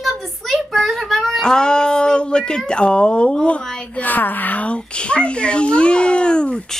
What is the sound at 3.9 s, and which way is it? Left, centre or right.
A child's voice, left.